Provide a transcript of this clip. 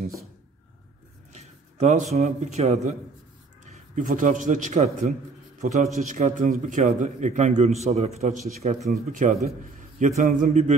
Daha sonra bu kağıdı bir fotoğrafçıda çıkartın. Fotoğrafçıda çıkarttığınız bu kağıdı, ekran görüntüsü alarak fotoğrafçıda çıkarttığınız bu kağıdı yatağınızın bir